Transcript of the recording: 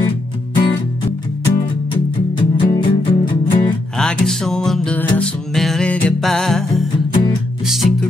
I guess I wonder how so many get by. The secret.